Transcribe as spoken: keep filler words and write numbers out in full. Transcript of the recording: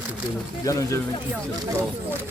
Bir an önce evime gitmek istiyorum. Sağ olun.